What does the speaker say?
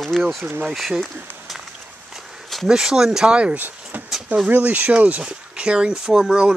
The wheels are in nice shape. Michelin tires. That really shows a caring former owner.